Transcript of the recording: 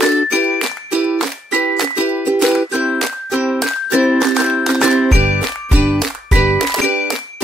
(no speech)